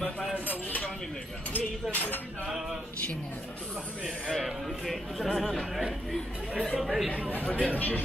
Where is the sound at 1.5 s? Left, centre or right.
Left.